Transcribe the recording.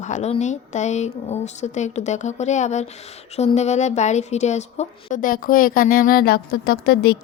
ভালো নেই, তাই ওর সাথে একটু দেখা করে আবার সন্ধেবেলায় বাড়ি ফিরে আসবো। তো দেখো এখানে আমরা ডাক্তার।